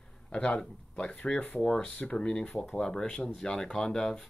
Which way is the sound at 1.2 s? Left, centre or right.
Left.